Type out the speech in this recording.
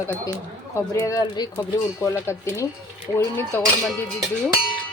ಕೊಬ್ಬರಿ ಅದಲ್ರಿ, ಕೊಬ್ಬರಿ ಹುರ್ಕೊಳಕತ್ತೀನಿ. ಊರಿನ ತೊಗೊಂಡು ಬಂದಿದ್ದಿದ್ದು.